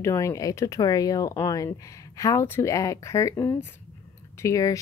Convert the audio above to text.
Doing a tutorial on how to add curtains to your